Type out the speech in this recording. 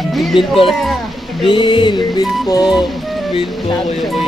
Bill po. Bill po. Bill po, Kuya Boy.